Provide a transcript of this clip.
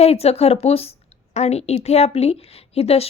घ्यायचं खरपूस आणि इथे आपली ही.